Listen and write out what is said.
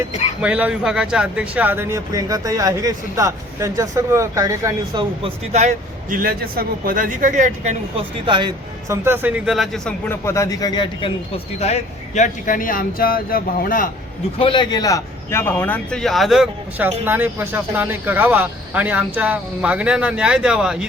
महिला विभागाच्या अध्यक्ष आदरणीय प्रियंकाताई आहिरे सुद्धा त्यांच्या सर्व कार्यकारिणीसह उपस्थित आहेत. जिल्ह्याचे सर्व पदाधिकारी या ठिकाणी उपस्थित आहेत. समता सैनिक दलाचे संपूर्ण पदाधिकारी या ठिकाणी उपस्थित आहेत. या ठिकाणी आमच्या ज्या भावना दुखवल्या गेला, या भावनांचे जे आदर शासनाने, प्रशासनाने करावा आणि आमच्या मागण्यांना न्याय द्यावा ही.